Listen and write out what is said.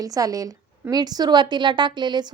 चालेल. मीठ सुरुवातीला टाकलेलेच.